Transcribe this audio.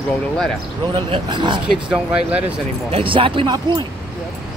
Wrote a letter. Wrote a letter. These kids don't write letters anymore. Exactly my point. Yep.